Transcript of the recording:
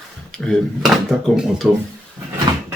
Taką oto.